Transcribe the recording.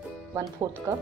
1/4 cup.